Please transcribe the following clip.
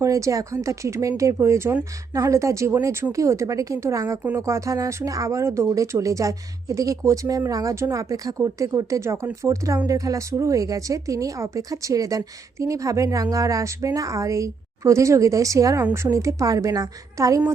করে যে এখন তার ট্রিটমেন্টের প্রয়োজন, নাহলে তার জীবনের ঝুঁকি হতে পারে। কিন্তু রাঙা কোনো কথা না শুনে আবারও দৌড়ে চলে যায়। এদিকে কোচ ম্যাম রাঙার জন্য অপেক্ষা করতে করতে যখন ফোর্থ রাউন্ডের খেলা শুরু হয়ে গেছে, তিনি অপেক্ষা ছেড়ে দেন। তিনি ভাবেন রাঙা আর আসবে না, আর এই প্রতিযোগিতায় সে আর অংশ নিতে পারবে না। তারই